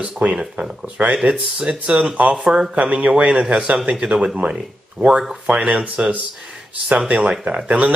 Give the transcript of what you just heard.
Queen of Pentacles, right? It's an offer coming your way, and it has something to do with money, work, finances, something like that. And